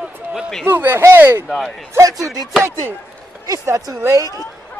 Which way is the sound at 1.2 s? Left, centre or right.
Right.